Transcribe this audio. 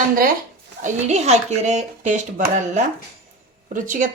ಅಂದರೆ ಇಡೀ ಹಾಕಿದರೆ ಟೇಸ್ಟ್ ಬರಲ್ಲ. ರುಚಿಗೆ.